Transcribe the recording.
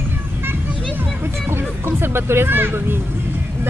Uite cum sărbătoresc moldovenii.